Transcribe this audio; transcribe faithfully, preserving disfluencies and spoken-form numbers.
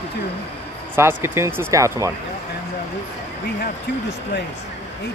Saskatoon, Saskatchewan. Yeah, and uh, we, we have two displays.